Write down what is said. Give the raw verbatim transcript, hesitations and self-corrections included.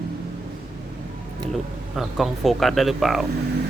ไม่รู้อ่ะกล้องโฟกัสได้หรือเปล่า